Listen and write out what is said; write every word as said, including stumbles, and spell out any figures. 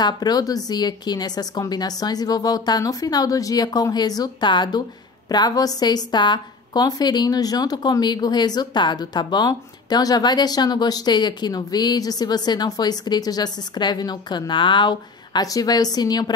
A produzir aqui nessas combinações e vou voltar no final do dia com o resultado para você estar conferindo junto comigo o resultado, tá bom? Então já vai deixando o gostei aqui no vídeo, se você não for inscrito já se inscreve no canal, ativa aí o sininho para